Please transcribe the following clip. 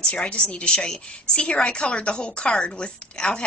Here, I just need to show you. See here, I colored the whole card without